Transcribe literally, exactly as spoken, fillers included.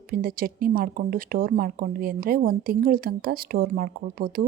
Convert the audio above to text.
ಸೊಪ್ಪಿಂದ ಚಟ್ನಿ ಮಾಡಿಕೊಂಡು ಸ್ಟೋರ್ ಮಾಡ್ಕೊಂಡ್ವಿ ಅಂದರೆ ಒಂದು ತಿಂಗಳ ತನಕ ಸ್ಟೋರ್ ಮಾಡ್ಕೊಳ್ಬೋದು.